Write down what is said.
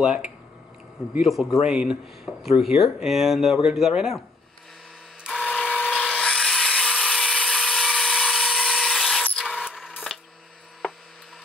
Black, beautiful grain through here, and we're going to do that right now.